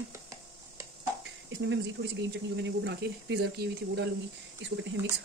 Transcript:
इसमें मैं मज़ीद थोड़ी सी ग्रीन चटनी जो मैंने वो बना के प्रिजर्व की हुई थी वो डालूंगी। इसको कहते हैं मिक्स।